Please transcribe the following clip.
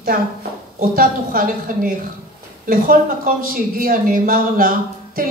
אותה תוכל לחנך. לכל מקום שהגיעה נאמר לה,